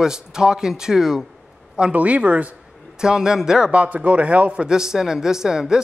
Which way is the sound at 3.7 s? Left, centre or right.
Right.